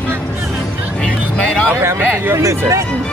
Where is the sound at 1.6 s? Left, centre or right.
Right.